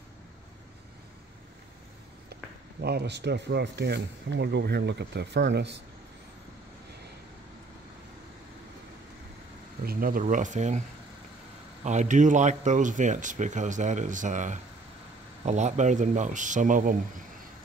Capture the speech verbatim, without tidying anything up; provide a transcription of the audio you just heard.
A lot of stuff roughed in. I'm gonna go over here and look at the furnace. There's another rough in. I do like those vents because that is uh, a lot better than most. Some of them